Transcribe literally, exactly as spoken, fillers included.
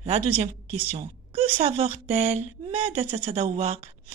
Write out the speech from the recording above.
La deuxième question, que savoure-t-elle? ماذا تتذوق؟